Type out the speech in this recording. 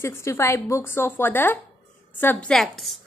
65 books of other subjects.